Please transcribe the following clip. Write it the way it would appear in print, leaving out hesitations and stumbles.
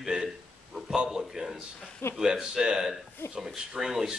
Republicans who have said some extremely